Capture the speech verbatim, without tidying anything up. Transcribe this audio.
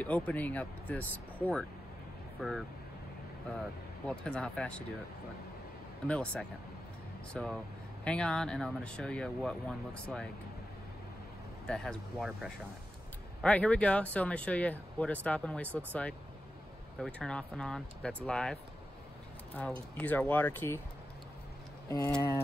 Opening up this port for, uh, well, it depends on how fast you do it, but a millisecond. So hang on, and I'm gonna show you what one looks like that has water pressure on it. All right, here we go. So I'm gonna show you what a stop and waste looks like that we turn off and on. That's live. Uh, we'll use our water key, and